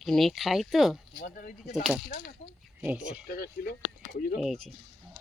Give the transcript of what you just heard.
কিনে খাই তো। এই যে, এই যে।